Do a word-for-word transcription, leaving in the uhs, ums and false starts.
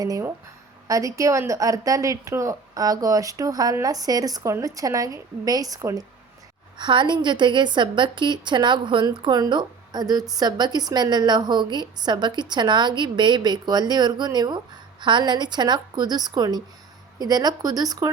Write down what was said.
ನೀವು ಅದಕ್ಕೆ ಒಂದು ಅರ್ಧ ಲೀಟ್ರು ಆಗೋವಷ್ಟು ಹಾಲನ್ನ ಸೇರಿಸ್ಕೊಂಡು ಚೆನ್ನಾಗಿ ಬೇಯಿಸ್ಕೊಳ್ಳಿ. ಹಾಲಿನ ಜೊತೆಗೆ ಸಬ್ಬಕ್ಕಿ ಚೆನ್ನಾಗಿ ಹೊಂದ್ಕೊಂಡು ಅದು ಸಬ್ಬಕ್ಕಿ ಸ್ಮೆಲ್ಲೆಲ್ಲ ಹೋಗಿ ಸಬ್ಬಕ್ಕಿ ಚೆನ್ನಾಗಿ ಬೇಯಬೇಕು. ಅಲ್ಲಿವರೆಗೂ ನೀವು ಹಾಲಿನಲ್ಲಿ ಚೆನ್ನಾಗಿ ಕುದಿಸ್ಕೊಳ್ಳಿ. ಇದೆಲ್ಲ ಕುದಿಸ್ಕೊಂಡು.